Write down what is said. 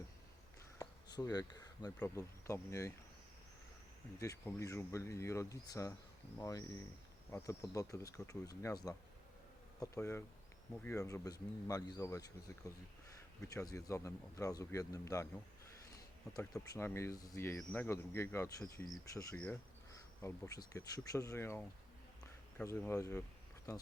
Sujek najprawdopodobniej gdzieś w pobliżu byli rodzice, no i a te podloty wyskoczyły z gniazda. Po to ja mówiłem, żeby zminimalizować ryzyko bycia zjedzonym od razu w jednym daniu. No tak to przynajmniej zje jednego, drugiego, a trzeci przeżyje, albo wszystkie trzy przeżyją. W każdym razie w ten